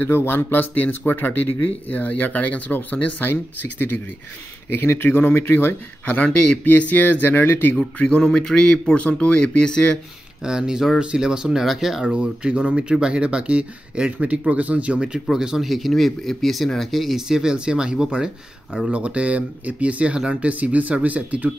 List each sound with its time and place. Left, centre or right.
0.3 s speech: left
4.7 s speech: left
6.0 s speech: left
8.2 s a man's voice: centre
10.4 s speech: centre
12.1 s speech: right
15.3 s speech: centre
17.3 s speech: centre; by 21.5 s right